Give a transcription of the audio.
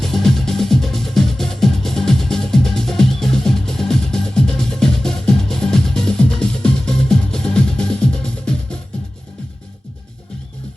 (no speech)